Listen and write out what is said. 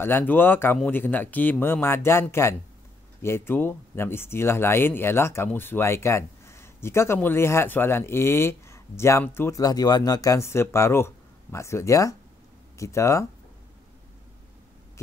Soalan 2, kamu dikehendaki memadankan, iaitu dalam istilah lain ialah kamu suaikan. Jika kamu lihat soalan A, jam tu telah diwarnakan separuh. Maksud dia, kita